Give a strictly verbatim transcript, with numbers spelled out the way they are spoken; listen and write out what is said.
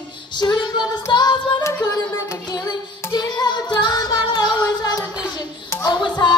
Shooting for the stars when I couldn't make a killing. Didn't have a dime, but I always had a vision. Always had.